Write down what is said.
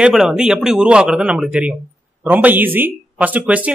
டேபிளை வந்து எப்படி உருவாக்குறதுன்னு நம்மளுக்கு தெரியும். ரொம்ப easy. First question.